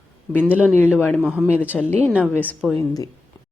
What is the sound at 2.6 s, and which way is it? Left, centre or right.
Speech, centre.